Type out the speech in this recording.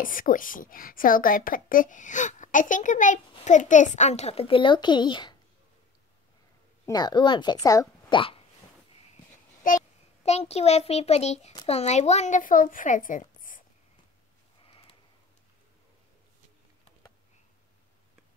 It's squishy. So I'm going to put the... I think I might put this on top of the little kitty. No, it won't fit, so there. Thank you everybody for my wonderful presents.